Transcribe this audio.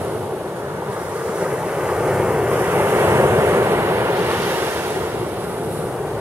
(no speech)